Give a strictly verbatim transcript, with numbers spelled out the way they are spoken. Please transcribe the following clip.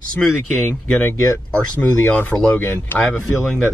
Smoothie King, gonna get our smoothie on for Logan. I have a feeling that